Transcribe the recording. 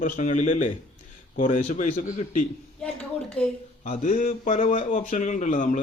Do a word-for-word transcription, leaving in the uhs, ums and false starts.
പ്രശ്നങ്ങളിലല്ലേ, കുറേശ്ശെ പൈസ ഒക്കെ കിട്ടി. ആർക്കാ കൊടുക്കേ? അത് പല ഓപ്ഷനുകളുണ്ടല്ലോ നമ്മൾ.